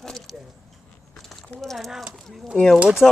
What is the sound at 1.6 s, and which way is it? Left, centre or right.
Speech, centre.